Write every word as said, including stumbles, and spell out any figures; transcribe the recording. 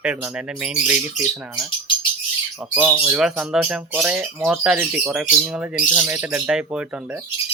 ഇടുന്നുണ്ട്. എന്റെ main breeding സീസണാണ്. അപ്പോൾ ഒരുപാട് സന്തോഷം. കുറേ മോർട്ടാലിറ്റി, കുറേ കുഞ്ഞുങ്ങൾ ജനിച്ച സമയത്ത് ഡെഡായി പോയിട്ടുണ്ട്.